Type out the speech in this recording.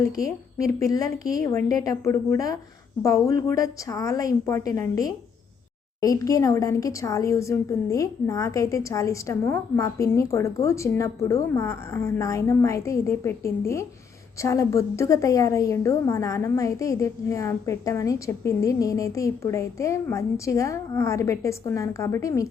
మీరు పిల్లలకి వండేటప్పుడు కూడా బౌల్ కూడా చాలా ఇంపార్టెంట్ అండి. వెయిట్ గెయిన్ అవ్వడానికి చాలా యూజ్ ఉంటుంది. నాకైతే చాలా ఇష్టము. మా పిన్ని కొడుకు చిన్నప్పుడు మా నాయనమ్మ అయితే ఇదే పెట్టింది. చాలా బొద్దుగా తయారయ్యిండు. మా నాన్నమ్మ అయితే ఇదే పెట్టమని చెప్పింది. నేనైతే ఇప్పుడైతే మంచిగా ఆరబెట్టేసుకున్నాను కాబట్టి.